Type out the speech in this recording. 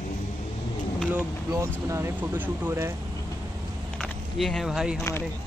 हम लोग ब्लॉग्स बना रहे हैं, फ़ोटोशूट हो रहा है। ये हैं भाई हमारे।